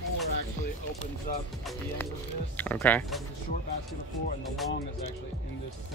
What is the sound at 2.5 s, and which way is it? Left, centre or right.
Speech, centre.